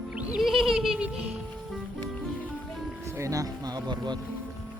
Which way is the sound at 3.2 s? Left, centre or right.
Right.